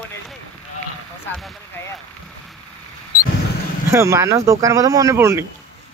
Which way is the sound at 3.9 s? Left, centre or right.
Centre.